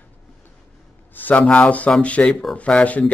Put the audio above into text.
Somehow, some shape or fashion,